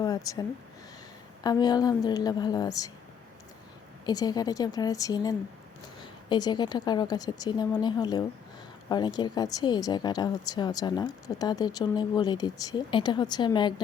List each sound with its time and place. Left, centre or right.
0.3 s speech: centre
1.5 s speech: centre
4.0 s speech: centre